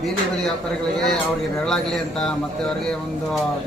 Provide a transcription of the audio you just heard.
ಬೀದಿ ಬದಿ ವ್ಯಾಪಾರಿಗಳಿಗೆ ಅವ್ರಿಗೆ ನೆರಳಾಗಲಿ ಅಂತ ಮತ್ತು ಅವರಿಗೆ ಒಂದು.